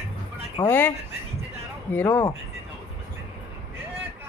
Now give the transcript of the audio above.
ओए हीरो।